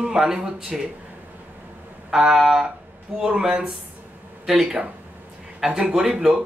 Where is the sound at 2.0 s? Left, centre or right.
Centre.